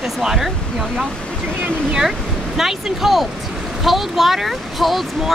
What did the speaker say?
This water, you know, y'all put your hand in here, nice and cold. Cold water holds more.